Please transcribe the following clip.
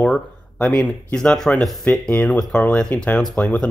I mean, he's not trying to fit in with Karl-Anthony Towns playing with